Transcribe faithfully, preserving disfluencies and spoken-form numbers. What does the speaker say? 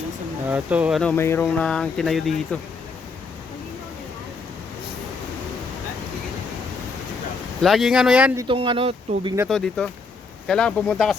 Ah, to ano, mayroong nang tinayo dito. Laging ano yan, ditong ano, tubig na to dito. Kailangan pumunta ka.